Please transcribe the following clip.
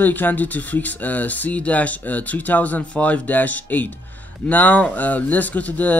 You can do to fix C-3005-8. Now let's go to the